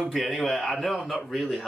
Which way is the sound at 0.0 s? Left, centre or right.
Centre.